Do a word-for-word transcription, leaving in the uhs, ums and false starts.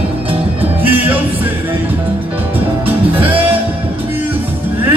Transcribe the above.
Que eu serei feliz.